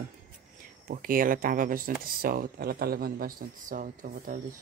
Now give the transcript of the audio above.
Porque ela tava bastante sol, ela tá levando bastante sol, então eu vou estar deixando.